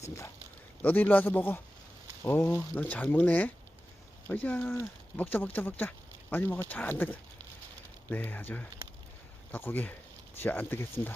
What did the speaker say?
너도 일로 와서 먹어. 넌 잘 먹네. 어이자, 먹자, 먹자, 먹자. 많이 먹어. 잔뜩. 네, 아주 닭고기 잔뜩 했습니다.